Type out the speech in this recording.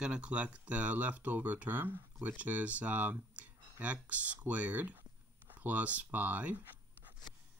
Going to collect the leftover term, which is x squared plus 5.